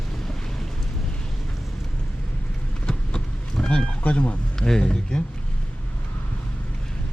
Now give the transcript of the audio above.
사장님, 거기까지만 예. 부탁드릴게요.